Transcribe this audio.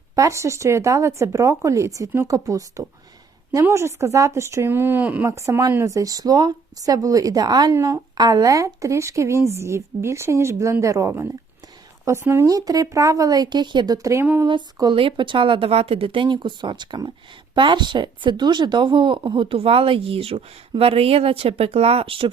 Перше, що я дала, це брокколі і цвітну капусту. Не можу сказати, що йому максимально зайшло, все було ідеально, але трішки він з'їв, більше, ніж блендероване. Основні три правила, яких я дотримувалась, коли почала давати дитині кусочками. Перше, це дуже довго готувала їжу, варила чи пекла, щоб